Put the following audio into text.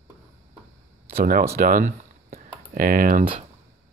So now it's done, and